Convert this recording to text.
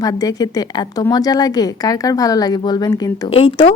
ভাত দিয়ে খেতে এত মজা লাগে, কার কার ভালো লাগে বলবেন কিন্তু। এই তো।